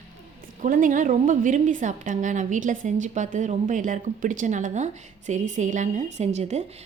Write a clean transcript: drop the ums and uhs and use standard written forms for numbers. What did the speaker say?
குழந்தைங்களாம் ரொம்ப விரும்பி சாப்பிட்டாங்க. நான் வீட்டில் செஞ்சு பார்த்தது ரொம்ப எல்லாருக்கும் பிடிச்சனால தான் சரி செய்யலான்னு செஞ்சது.